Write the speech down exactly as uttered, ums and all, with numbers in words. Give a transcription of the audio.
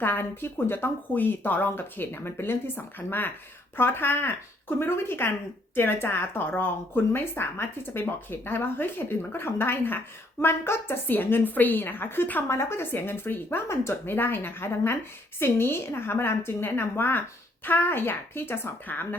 การที่คุณจะต้องคุยต่อรองกับเขตเนี่ยมันเป็นเรื่องที่สำคัญมาก เพราะถ้าคุณไม่รู้วิธีการเจรจาต่อรอง คุณไม่สามารถที่จะไปบอกเขตได้ว่าเฮ้ยเขตอื่นมันก็ทำได้นะคะ มันก็จะเสียเงินฟรีนะคะ คือทำมาแล้วก็จะเสียเงินฟรีอีกว่ามันจดไม่ได้นะคะ ดังนั้นสิ่งนี้นะคะมาดามจึงแนะนำว่าถ้าอยากที่จะสอบถามนะ